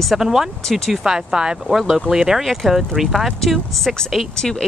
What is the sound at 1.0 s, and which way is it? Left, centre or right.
Speech, centre.